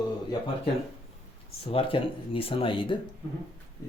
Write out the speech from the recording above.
Yaparken, sıvarken Nisan ayıydı. Hı hı.